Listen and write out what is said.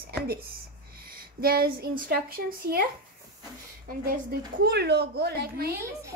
And this. There's instructions here, and there's the cool logo like my.